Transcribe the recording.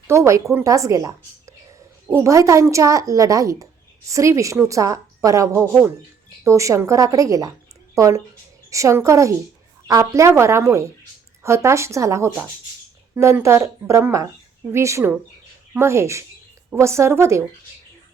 तो वैकुंठास गेला. उभयतांच्या लढाईत श्री विष्णूचा पराभव होऊन तो शंकराकडे गेला. पण शंकरही आपल्या वरामुळे हताश झाला होता. नंतर ब्रह्मा, विष्णू, महेश व सर्व देव.